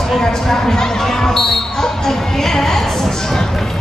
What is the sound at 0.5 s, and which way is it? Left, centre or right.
Speech, centre.